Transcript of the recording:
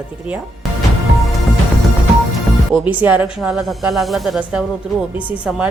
प्रतिक्रिया. ओबीसी आरक्षणाला धक्का लागला तर रस्त्यावर उतरू, ओबीसी समाज.